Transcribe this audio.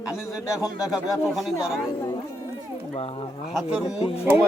আমি যেটা এখন দেখাবো এতখানি দাঁড়াবে। হাতের মুঠ সবাই।